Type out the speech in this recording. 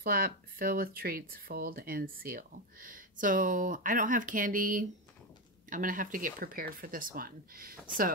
Flap, fill with treats, fold and seal. So I don't have candy. I'm going to have to get prepared for this one. So.